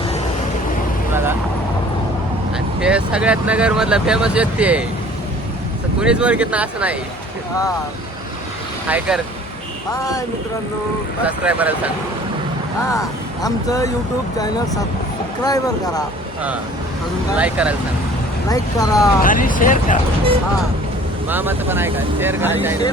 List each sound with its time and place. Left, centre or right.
1.1 s vehicle: centre
2.8 s speech: centre
6.0 s speech: centre
8.9 s speech: centre
9.9 s speech: centre
11.3 s speech: centre
12.8 s speech: centre
17.3 s speech: centre
18.4 s speech: centre
19.2 s speech: left
21.2 s speech: centre